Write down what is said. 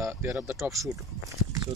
They are of the top shoot. So.